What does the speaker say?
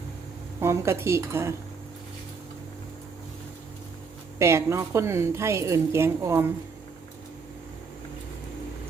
หอมกะทิค่ะ แปลกเนาะคนไทยเอิ่นแกงอ่อม